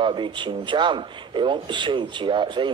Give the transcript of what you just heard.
ছিমছাম এবং সেই